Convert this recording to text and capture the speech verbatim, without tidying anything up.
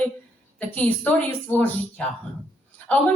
Такі історії свого життя. А у мене